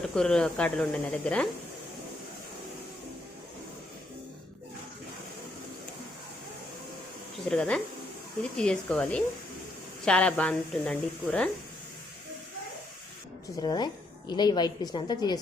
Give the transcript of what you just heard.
కూర కాడలు ఉన్నాయి నా దగ్గర. చూసారు కదా, ఇది తీసేసుకోవాలి. చాలా బాగుంటుందండి కూర. చూసారు కదా, ఇలా ఈ వైట్ పీస్ని అంతా తీసేసుకోవాలి.